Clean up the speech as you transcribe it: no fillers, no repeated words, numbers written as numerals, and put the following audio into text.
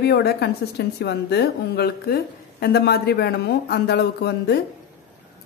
கிரேவியோட consistency வந்து உங்களுக்கு எந்த மாதிரி வேணுமோ அந்த அளவுக்கு வந்து.